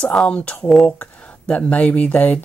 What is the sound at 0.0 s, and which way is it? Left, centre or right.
Speech, centre.